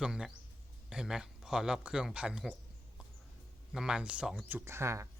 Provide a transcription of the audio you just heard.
ช่วงเนี้ย เห็นไหมพอรอบเครื่อง1,600น้ำมัน 2.5